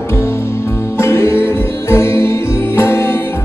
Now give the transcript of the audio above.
Pretty lady.